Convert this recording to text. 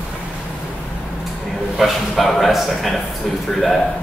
Any other questions about rest? I kind of flew through that.